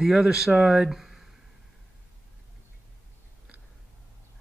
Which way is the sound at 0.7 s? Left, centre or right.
Centre.